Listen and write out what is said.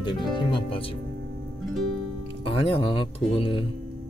되면 힘만 빠지고. 아니야, 그거는.